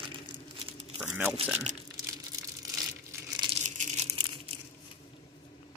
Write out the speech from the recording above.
For Milton.